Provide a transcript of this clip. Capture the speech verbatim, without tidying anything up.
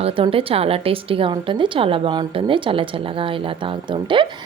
తాగుతుంటే చాలా టేస్టీగా ఉంటుంది, చాలా బాగుంటుంది. చల్ల చల్లగా ఇలా తాగుతుంటే.